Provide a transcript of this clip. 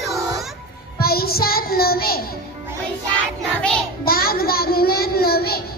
पैशात नव्हे, पैशात नव्हे, दागदागिन्यात नव्हे.